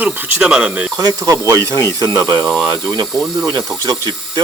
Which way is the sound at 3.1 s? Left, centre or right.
Centre.